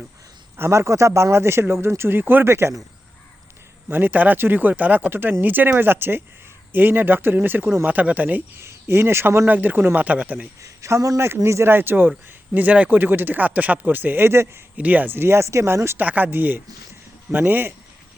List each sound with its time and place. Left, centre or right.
0.5 s a man's voice: right
3.8 s a man's voice: right
7.9 s a man's voice: right
10.6 s a man's voice: right
14.8 s a man's voice: right
16.0 s speech: right